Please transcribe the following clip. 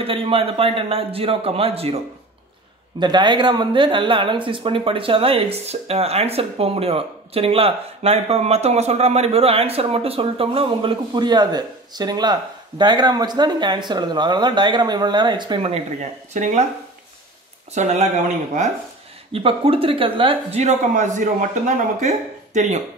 தெரியுமா? இந்த பாயிண்ட் என்ன? 0, 0. இந்த டயக்ராம் வந்து நல்லா அனாலிசிஸ் பண்ணி படித்தாதான் ஆன்சருக்கு போக முடியும். சரிங்களா? நான் இப்போ மற்றவங்க சொல்கிற மாதிரி வெறும் ஆன்சர் மட்டும் சொல்லிட்டோம்னா உங்களுக்கு புரியாது. சரிங்களா? டயக்ராம் வச்சு தான் நீங்கள் ஆன்சர் எழுதணும். அதனால தான் டயக்ராம் இவ்வளோ நேரம் எக்ஸ்பிளைன் பண்ணிட்டு இருக்கேன். சரிங்களா? ஸோ நல்லா கவனிங்கப்பா. இப்போ கொடுத்துருக்கிறதுல 0, 0 மட்டும்தான் நமக்கு தெரியும்.